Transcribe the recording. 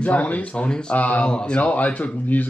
Tony's. Tony's. You know, I took music.